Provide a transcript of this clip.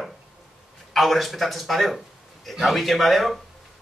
Hau errespetatzen badeu, eta hau egiten badeu.